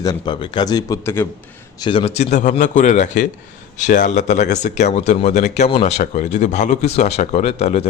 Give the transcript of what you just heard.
পাবে। কাজেই প্রত্যেকে সে যেন চিন্তা ভাবনা করে রাখে সে আল্লাহ তাআলার কাছে কিয়ামতের ময়দানে কেমন আশা করে। যদি ভালো কিছু আশা করে তাহলে যেন।